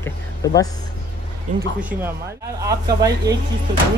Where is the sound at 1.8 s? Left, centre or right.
Centre.